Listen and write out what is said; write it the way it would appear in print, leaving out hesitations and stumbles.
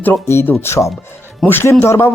ঈদ উৎসব। মুসলিম ধর্মাবলম্বী।